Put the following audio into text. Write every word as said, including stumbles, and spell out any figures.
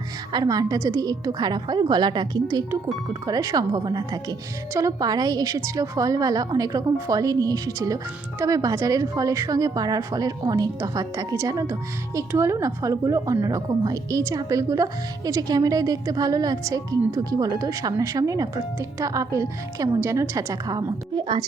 আর মানটা যদি একটু খারাপ হয়, গলাটা কিন্তু একটু কুটকুট করার সম্ভাবনা থাকে। চলো, পাড়ায় এসেছিলো ফলওয়ালা, অনেক রকম ফলই নিয়ে এসেছিলো। তবে বাজারের ফলের সঙ্গে পাড়ার ফলের অনেক তফাৎ থাকে, জানো তো। একটু হলেও না ফলগুলো অন্যরকম হয়। এই যে আপেলগুলো, এই যে ক্যামেরায় দেখতে ভালো লাগছে, কিন্তু কি বলো তো, সামনাসামনি না প্রত্যেকটা আপেল কেমন যেন ছ্যাঁচা খাওয়া মতো। আজ।